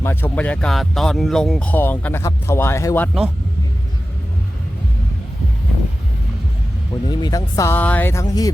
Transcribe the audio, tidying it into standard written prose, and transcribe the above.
มาชมบรรยากาศตอนลงของกันนะครับ ถวายให้วัดเนาะ วันนี้มีทั้งทรายทั้งหิน